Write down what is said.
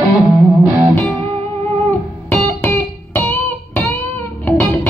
(no speech)